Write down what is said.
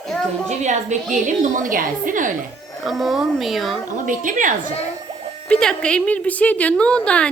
İlk önce biraz bekleyelim, dumanı gelsin öyle. Ama olmuyor. Ama bekle birazcık. Bir dakika, Emir bir şey diyor. Ne oldu anne?